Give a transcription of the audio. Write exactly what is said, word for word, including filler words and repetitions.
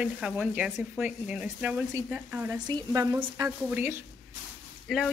El jabón ya se fue de nuestra bolsita. Ahora sí, vamos a cubrir la